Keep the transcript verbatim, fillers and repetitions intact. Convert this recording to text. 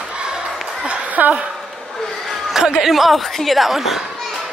Oh, can't get any more. Oh, I can get that one.